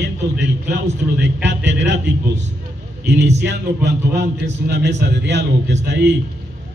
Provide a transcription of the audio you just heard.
Del claustro de catedráticos, iniciando cuanto antes una mesa de diálogo que está ahí.